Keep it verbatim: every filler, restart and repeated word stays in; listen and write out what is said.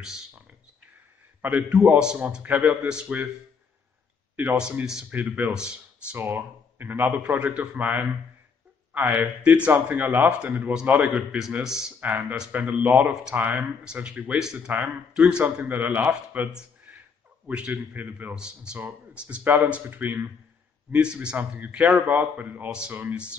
On it. But I do also want to caveat this with, it also needs to pay the bills. So in another project of mine, I did something I loved and it was not a good business. And I spent a lot of time, essentially wasted time, doing something that I loved, but which didn't pay the bills. And so it's this balance between it needs to be something you care about, but it also needs to